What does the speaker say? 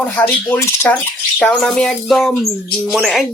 হাড়ি পরিষ্কার, কারণ আমি একদম মানে।